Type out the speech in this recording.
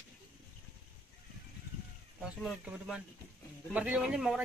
Tapos sumunod ka ba duman? Martilyo man yan, mawala.